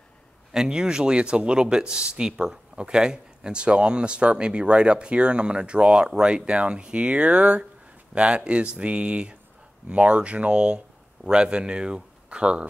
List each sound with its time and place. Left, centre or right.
0.5 s speech: centre